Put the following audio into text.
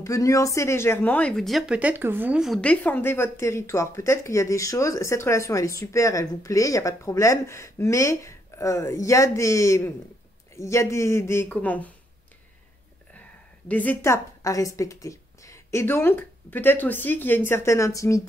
On peut nuancer légèrement et vous dire peut-être que vous, vous défendez votre territoire. Peut-être qu'il y a des choses, cette relation elle est super, elle vous plaît, il n'y a pas de problème, mais il y a des étapes à respecter. Et donc, peut-être aussi qu'il y a une certaine intimité.